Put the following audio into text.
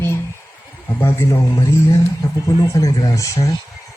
Aba, Ginoong Maria, napupuno ka ng grasya,